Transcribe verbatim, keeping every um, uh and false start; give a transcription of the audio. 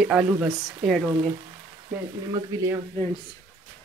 आलू बस ऐड होंगे। मैं नमक भी ले आऊँ फ्रेंड्स।